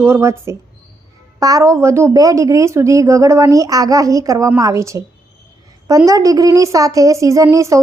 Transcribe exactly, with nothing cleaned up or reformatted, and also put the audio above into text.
જોર વધશે. પારો વધુ બે ડિગ્રી સુધી ગગડવાની આગાહી કરવામાં આવી છે. પંદર ડિગ્રીની સાથે સિઝનની સૌ.